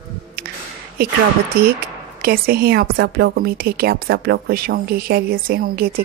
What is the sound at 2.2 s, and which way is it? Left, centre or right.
A woman's voice, right.